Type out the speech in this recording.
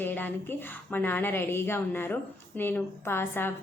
చేయడానికి మా నాన్న రెడీగా ఉన్నారు. నేను పాస.